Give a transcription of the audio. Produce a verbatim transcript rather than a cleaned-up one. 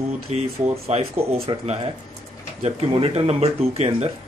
Two three four five को of रखना है, जबकि monitor number two के अंदर।